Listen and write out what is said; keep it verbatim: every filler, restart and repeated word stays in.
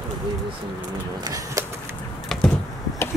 I believe this thing.